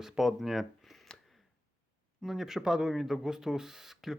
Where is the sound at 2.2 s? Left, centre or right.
Centre.